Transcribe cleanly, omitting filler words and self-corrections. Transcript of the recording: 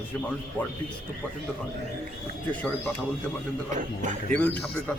দেশের মানুষ পলিটিক্স খুব পছন্দ করে, উচ্চস্বরে কথা বলতে পছন্দ করে, টেবিল থাপড়ে কথা।